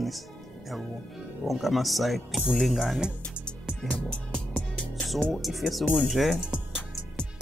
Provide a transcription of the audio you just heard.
Yabo, wonke ama-side kulingane, yabo. So if sekunje.